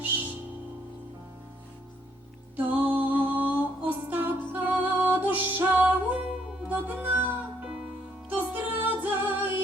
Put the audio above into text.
Do ostatka, do szału, do dna, to zdradza.